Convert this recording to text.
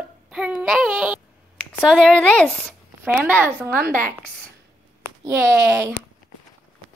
Her name. So there it is. Framboos Lombax. Yay.